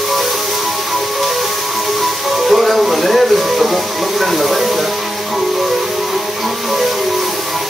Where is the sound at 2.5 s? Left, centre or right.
Centre.